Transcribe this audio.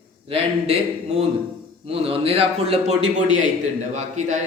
2 3 3. ഒന്ന് ഇതാ ഫുള്ള് പൊടി പൊടി ആയിട്ടുണ്ട്, ബാക്കി ഇതാ.